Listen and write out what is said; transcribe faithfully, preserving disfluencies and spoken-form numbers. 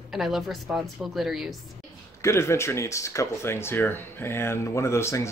And I love responsible glitter use. Good adventure needs a couple things here, and one of those things